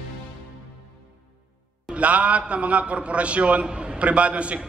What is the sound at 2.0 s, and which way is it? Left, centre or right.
A man's voice, right.